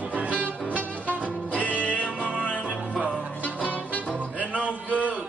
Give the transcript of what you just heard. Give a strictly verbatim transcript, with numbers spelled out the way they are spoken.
Yeah, Mama and Papa, ain't no good.